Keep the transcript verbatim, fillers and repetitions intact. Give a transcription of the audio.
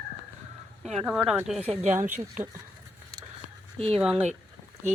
ఇక్కడ కూడా ఒకటి వేసే జామ చెట్టు. ఈ వంగ.